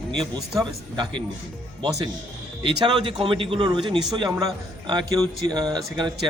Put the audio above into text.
নিয়ে বসতে হবে, ডাকেননি, তিনি বসেননি। এছাড়াও যে কমিটিগুলো রয়েছে, নিশ্চয়ই আমরা কেউ সেখানে।